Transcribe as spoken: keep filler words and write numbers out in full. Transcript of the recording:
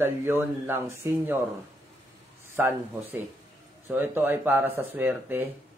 Medalyon ng Senior San Jose. So ito ay para sa swerte.